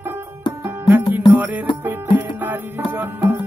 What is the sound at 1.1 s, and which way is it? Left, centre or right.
Music, centre.